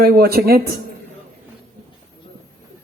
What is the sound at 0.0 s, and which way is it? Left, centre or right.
Speech, right.